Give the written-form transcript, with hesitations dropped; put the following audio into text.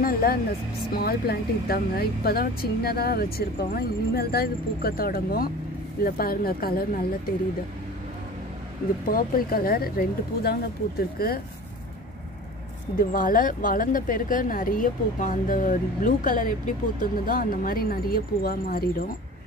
அந்த small plant இதாங்க. இப்போ தான் சின்னதாக வச்சுருக்கோம். இனிமேல் தான் இது பூக்க தொடங்கும். இதில் பாருங்கள், கலர் நல்லா தெரியுது. இது பர்பிள் கலர். ரெண்டு பூ தாங்க பூத்துருக்கு. இது வளர்ந்த பிறகு நிறைய பூக்கும். அந்த ப்ளூ கலர் எப்படி பூத்துருந்ததோ அந்த மாதிரி நிறைய பூவாக மாறிடும்.